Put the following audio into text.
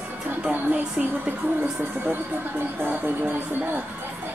Top down AC with the cooler system. But up.